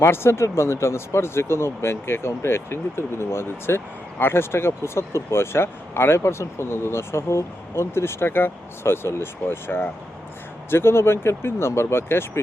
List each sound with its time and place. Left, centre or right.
0.0 s speech: left